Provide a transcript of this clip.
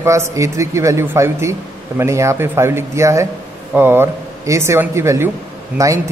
पास A3 की value 5 थी तो मैंने यहाँ पे 5 लिख दिया है, और A7 की वैल्यू 9 थी।